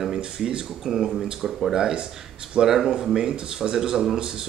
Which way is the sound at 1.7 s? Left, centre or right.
Right.